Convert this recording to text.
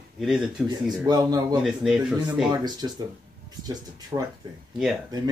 It is a two-seater. Yes. Well, no, well, in its natural state. The Unimog is just a truck thing. Yeah. They